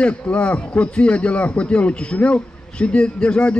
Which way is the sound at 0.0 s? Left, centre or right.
Left.